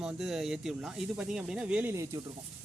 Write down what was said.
வந்து ஏற்றி விடலாம். இது பார்த்திங்க அப்படின்னா வேலியில் ஏற்றி விட்ருக்கோம்.